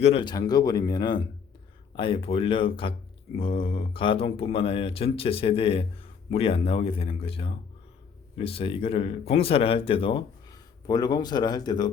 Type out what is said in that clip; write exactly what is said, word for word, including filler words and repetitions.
이거를 잠궈 버리면은 아예 보일러 각 뭐 가동뿐만 아니라 전체 세대에 물이 안 나오게 되는 거죠. 그래서 이거를 공사를 할 때도, 보일러 공사를 할 때도.